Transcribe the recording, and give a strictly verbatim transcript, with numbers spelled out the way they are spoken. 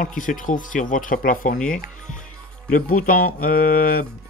Qui se trouve sur votre plafonnier. Le bouton euh,